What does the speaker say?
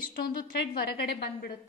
ಇಷ್ಟೊಂದು ಥ್ರೆಡ್ ಹೊರಗಡೆ ಬಂದ್ಬಿಡುತ್ತೆ.